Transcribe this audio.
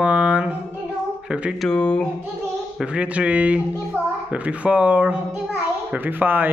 1, 52, 53, 54, 55.